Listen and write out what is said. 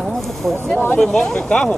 Foi moto, foi carro?